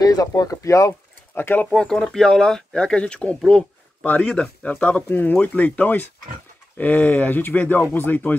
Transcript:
A porca piau. Aquela porcona piau lá é a que a gente comprou parida. Ela tava com 8 leitões. A gente vendeu alguns leitões.